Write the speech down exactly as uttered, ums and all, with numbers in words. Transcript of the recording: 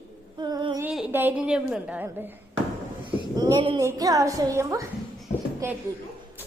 ഉം, ഈ dining table ഉണ്ടാകുന്നുണ്ട്. ഇങ്ങനെ നിൽക്കും, ആവശ്യം കഴിയുമ്പോൾ കയറ്റി.